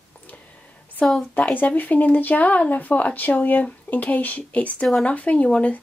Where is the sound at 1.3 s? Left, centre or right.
Left.